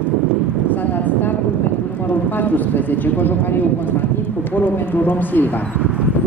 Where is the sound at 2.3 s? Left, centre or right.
Left.